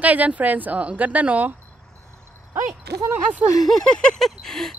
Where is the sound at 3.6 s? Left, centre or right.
Centre.